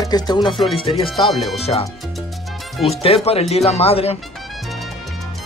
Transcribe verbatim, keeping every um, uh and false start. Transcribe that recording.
Que esta es una floristería estable, o sea, usted para el Día de la Madre.